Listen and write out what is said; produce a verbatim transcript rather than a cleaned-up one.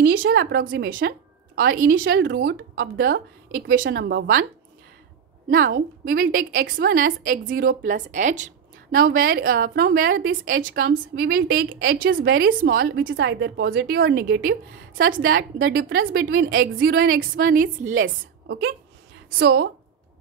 Initial approximation or initial root of the equation number one. Now we will take x one as x zero plus h. Now where uh, from where this h comes, we will take h is very small, which is either positive or negative, such that the difference between x zero and x one is less. Okay, so